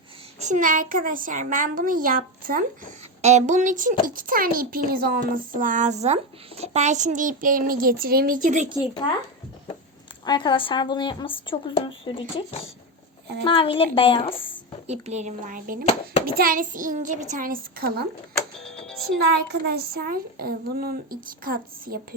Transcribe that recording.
Şimdi arkadaşlar, ben bunu yaptım. Bunun için iki tane ipiniz olması lazım. Ben şimdi iplerimi getireyim, 2 dakika. Arkadaşlar, bunu yapması çok uzun sürecek. Evet. Mavi ile beyaz. İplerim var benim. Bir tanesi ince, bir tanesi kalın. Şimdi arkadaşlar, bunun iki kat yapıyorum.